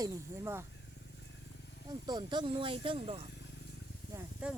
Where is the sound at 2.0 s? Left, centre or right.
Centre.